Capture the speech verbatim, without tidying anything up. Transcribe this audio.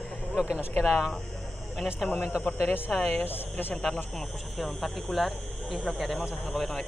Lo que nos queda en este momento por Teresa es presentarnos como acusación particular y es lo que haremos desde el Gobierno de